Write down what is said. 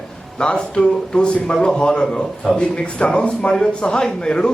Last two ಸಿನಿಮಾಗಳು horror. ಈಗ next announce ಮಾಡಿರೋದು ಸಹ ಇನ್ನು ಎರಡು.